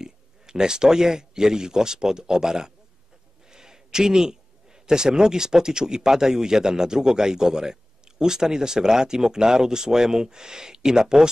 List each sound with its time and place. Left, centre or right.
0.0 s a man's voice: right